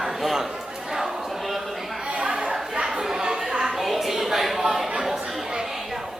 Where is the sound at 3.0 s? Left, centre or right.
Centre.